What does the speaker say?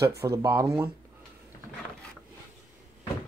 Except for the bottom one.